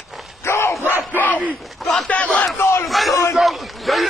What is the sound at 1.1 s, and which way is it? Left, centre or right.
Speech, left.